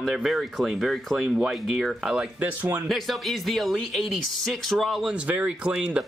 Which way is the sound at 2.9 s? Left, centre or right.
Centre.